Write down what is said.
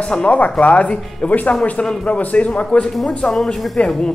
Essa nova clave, eu vou estar mostrando para vocês uma coisa que muitos alunos me perguntam.